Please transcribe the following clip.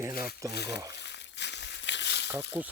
해놨던 거 갖고.